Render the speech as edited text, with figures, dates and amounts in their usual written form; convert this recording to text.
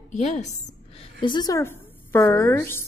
Yes. This is our first.